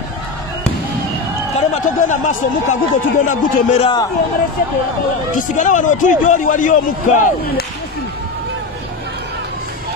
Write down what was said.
Kalema togenda maaso, omukka gugwo tugenda gutomera. Tusigale wano wetuli, gy'oli waliyo omukka.